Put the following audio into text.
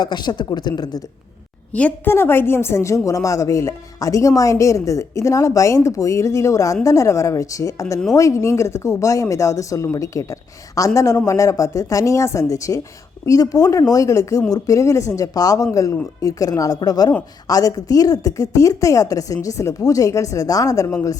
கஷ்டத்தை கொடுத்துட்டு இருந்தது. எத்தனை வைத்தியம் செஞ்சும் குணமாகவே இல்லை, அதிகமாயிட்டே இருந்தது. இதனால் பயந்து போய் இறுதியில் ஒரு அந்தணரை வரவழைச்சு அந்த நோய் நீங்கிறதுக்கு உபாயம் ஏதாவது சொல்லும்படி கேட்டார். அந்தணரும் மன்னரை பார்த்து தனியாக சந்திச்சு, இது போன்ற நோய்களுக்கு முற்பிறவியில் செஞ்ச பாவங்கள் இருக்கிறதுனால கூட வரும், அதற்கு தீர்றதுக்கு தீர்த்த யாத்திரை செஞ்சு சில பூஜைகள் சில தான தர்மங்கள்.